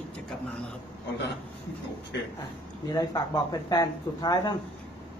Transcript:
จะกลับมาแล้วครับ เอาละโอเค อ่ะมีอะไรฝากบอกแฟนๆสุดท้ายบ้าง